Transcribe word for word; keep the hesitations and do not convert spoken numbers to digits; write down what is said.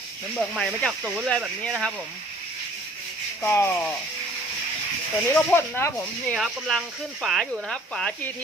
เหมือนเบิกใหม่มาจากศูนย์เลยแบบนี้นะครับผม ก็ ตัวนี้ก็พ่นนะครับผมนี่ครับกำลังขึ้นฝาอยู่นะครับ ฝา จี ที.